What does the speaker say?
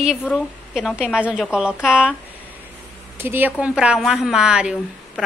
Livro, que não tem mais onde eu colocar. Queria comprar um armário.